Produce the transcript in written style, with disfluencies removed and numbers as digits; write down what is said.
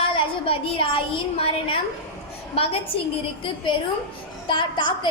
லஜபதி ராயின் மரணம் பகத்சிங்கிற்கு பெரும் தாக்கத்தை.